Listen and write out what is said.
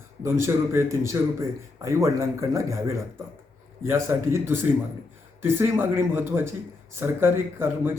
200 रुपये, 300 रुपये आईवडिलांकडनं घ्यावे लागतात. यासाठी ही दुसरी मागणी. तिसरी मागणी महत्त्वाची, सरकारी कर्मचारी.